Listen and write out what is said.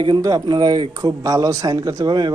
কিন্তু আপনারা খুব ভালো সাইন করতে পারবেন।